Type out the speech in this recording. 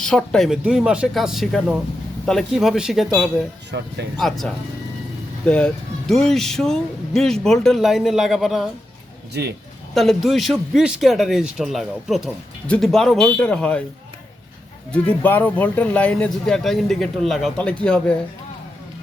Short টাইমে 2 মাসে কাজ শেখানো, তাহলে কিভাবে শিখাতে হবে? Short time. আচ্ছা, তো 220 ভোল্টের লাইনে লাগাবা না? জি। তাহলে 220 কে একটা রেজিস্টার লাগাও প্রথম। যদি 12 ভোল্টের হয়, যদি 12 ভোল্টের লাইনে যদি একটা ইন্ডিকেটর লাগাও, তাহলে কি হবে?